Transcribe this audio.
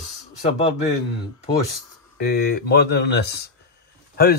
Suburban post-modernists. How